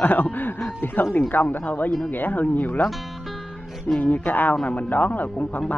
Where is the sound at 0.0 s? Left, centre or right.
Left.